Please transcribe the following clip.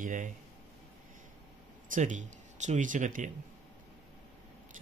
嘞？这里注意这个点。